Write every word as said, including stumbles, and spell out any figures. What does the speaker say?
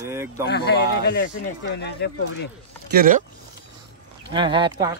एकदम। के रे? आँखा।